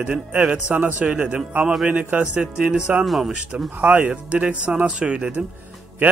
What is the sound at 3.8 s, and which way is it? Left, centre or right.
A man's voice, right.